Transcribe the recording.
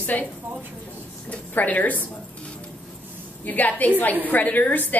Say? Predators. You've got things like predators.